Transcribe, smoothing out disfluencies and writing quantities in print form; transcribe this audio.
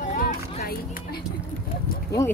Yung